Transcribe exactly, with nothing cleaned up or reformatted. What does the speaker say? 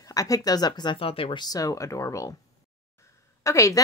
I picked those up because I thought they were so adorable. Okay, then.